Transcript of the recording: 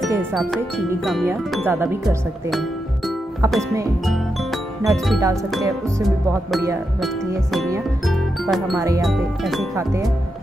के हिसाब से चीनी कम या ज़्यादा भी कर सकते हैं। आप इसमें नट्स भी डाल सकते हैं, उससे भी बहुत बढ़िया लगती है सेवियाँ, पर हमारे यहाँ पे ऐसे ही खाते हैं।